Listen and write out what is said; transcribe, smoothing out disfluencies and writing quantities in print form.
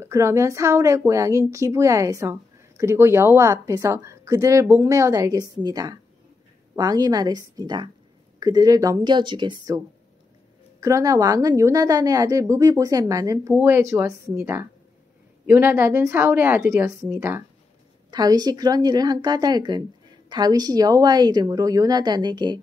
그러면 사울의 고향인 기브아에서 그리고 여호와 앞에서 그들을 목매어 달겠습니다. 왕이 말했습니다. 그들을 넘겨주겠소. 그러나 왕은 요나단의 아들 므비보셋만은 보호해 주었습니다. 요나단은 사울의 아들이었습니다. 다윗이 그런 일을 한 까닭은 다윗이 여호와의 이름으로 요나단에게